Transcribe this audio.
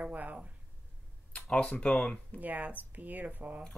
Farewell. Awesome poem. Yeah, it's beautiful.